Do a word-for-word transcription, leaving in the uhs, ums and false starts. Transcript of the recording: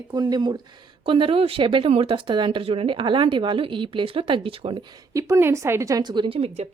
ఉండి ముడు కొందరు shape belt ముడత వస్తుంది అంటారు చూడండి, అలాంటి వాళ్ళు ఈ ప్లేస్లో తగ్గించుకోండి. ఇప్పుడు నేను సైడ్ జాయింట్స్ గురించి మీకు చెప్తాను.